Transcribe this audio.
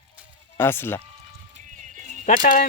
असला. कटाळा.